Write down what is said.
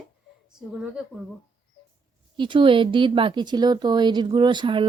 সেগুলোকে করব। কিছু এডিট বাকি ছিল, তো এডিটগুলো সারলাম।